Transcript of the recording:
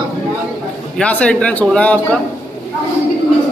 यहाँ से एंट्रेंस हो रहा है आपका।